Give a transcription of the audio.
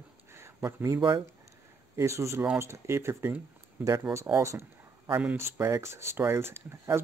But meanwhile, Asus launched A15. That was awesome. I mean specs, styles, as